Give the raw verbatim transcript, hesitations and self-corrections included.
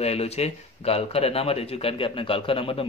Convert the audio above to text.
રહેલો છે ગાલખર અનામત હજુ, કારણ કે આપણે ગાલખર અનામતનો.